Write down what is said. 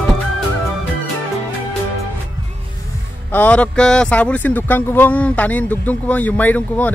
Odokké sir bulusin dukkang kubong, taniin dukdung kubong, yumai dung kubong.